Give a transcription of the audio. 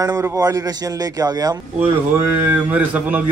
रुपए वाली रशियन लेके आ गए हम। ओए होए, मेरे सपनों की।